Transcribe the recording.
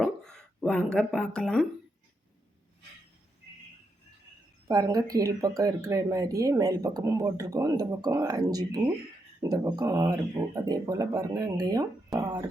வாங்க பார்க்கலாம். பாருங்கள், கீழ் பக்கம் இருக்கிற மாதிரியே மேல் பக்கமும் போட்டிருக்கோம். இந்த பக்கம் 5 பூ, இந்த பக்கம் 6 பூ. அதே போல் பாருங்கள், இங்கேயும் 6.